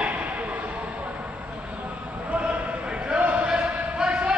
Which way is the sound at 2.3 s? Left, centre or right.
Right.